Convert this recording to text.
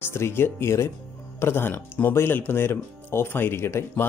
സ്ത്രീക്ക് ഏറെ പ്രധാനം. മൊബൈൽ അല്പനേരം ഓഫായിരിക്കട്ടെ.